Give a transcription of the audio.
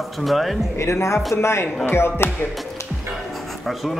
To 9. 8.5 to 9. Okay, I'll take it. As soon